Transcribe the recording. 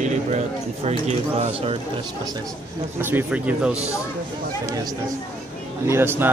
Daily bread, and forgive us our trespasses, as we forgive those against us. And lead us not